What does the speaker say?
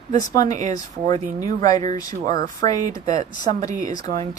This one is for the new writers who are afraid that somebody is going